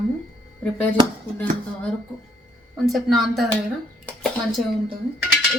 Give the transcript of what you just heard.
Prepare చేసుకునేంత వరకు కొంచెంసేపు నానుతుంది కదా, మంచిగా ఉంటుంది.